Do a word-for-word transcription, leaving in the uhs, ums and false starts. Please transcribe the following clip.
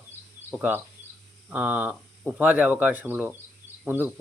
ఒక ఉపాధి అవకాశంలో ముందుకు.